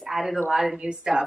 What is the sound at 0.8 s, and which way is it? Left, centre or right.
Speech, right.